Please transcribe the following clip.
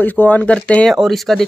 इसको ऑन करते हैं और इसका।